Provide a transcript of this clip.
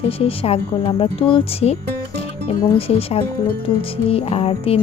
সেই শাকগুলো আমরা তুলছি এবং সেই শাকগুলো তুলছি আর 3।